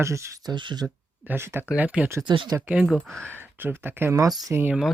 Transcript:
Coś, że ja się tak lepię, czy coś takiego, czy takie emocje, nie.